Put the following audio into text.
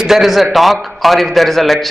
If there is a talk or if there is a lecture.